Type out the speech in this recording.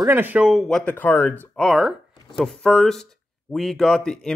We're going to show what the cards are. So first, we got the